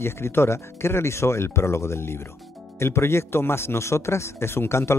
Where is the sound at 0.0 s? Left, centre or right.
Left.